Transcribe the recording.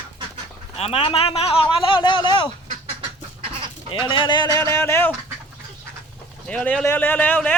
อ่ะมามามาออกมาเร็วเร็วเร็ว เร็วเร็วเร็วเร็วเร็วเร็ว เร็วเร็วเร็วเร็วเร็วเร็